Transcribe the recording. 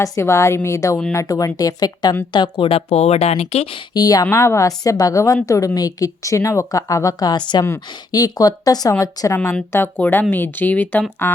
వారి మీద ఉన్నటువంటి ఎఫెక్ట్ అంతా కూడా పోవడానికి ఈ అమావాస్య భగవంతుడు మీకు ఇచ్చిన ఒక అవకాశం. ఈ కొత్త సంవత్సరం అంతా కూడా మీ జీవితం.